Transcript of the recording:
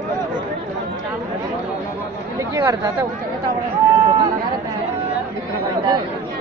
त्यसले के गर्छ त? यताबाट ढोका लगाएर त्यहाँ भित्र गएको।